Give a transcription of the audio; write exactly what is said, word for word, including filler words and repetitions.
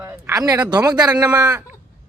আপনি এটা ধমক দাঁড়ান না মা।